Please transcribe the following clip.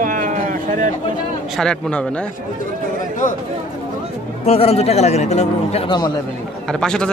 8.5 মণ হবে না? কোনো কারণ তো টাকা লাগে না, তাহলে টাকাটা আমার লাগবে। আর পাশেটা।